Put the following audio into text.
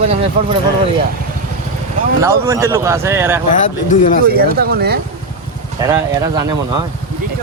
না, হবিগঞ্জের লোক আছে, এরা এখন। হ্যাঁ, দুজন আছে। এরা জানে মনে হয়।